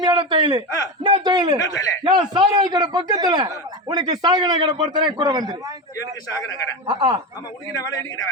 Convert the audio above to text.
தொழில் என்ன தொழில்? ஏன் சாராய கடை பக்கத்துல உனக்கு சாகன கடை பொறுத்தனே கூட வந்து. எனக்கு சாகன கடை. ஆ, ஆ. ஆமா, உனக்கு என்ன வேலை, எனக்கு என்ன?